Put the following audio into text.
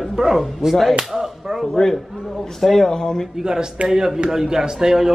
Bro, stay up, bro. For real. You know, stay up, homie. You gotta stay up. You know, you gotta stay on your.